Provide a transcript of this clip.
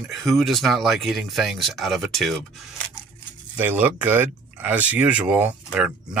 Who does not like eating things out of a tube? They look good, as usual. They're not.